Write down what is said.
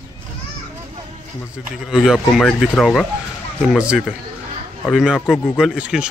मस्जिद दिख रही होगी आपको, माइक दिख रहा होगा, ये मस्जिद है। अभी मैं आपको गूगल स्क्रीन।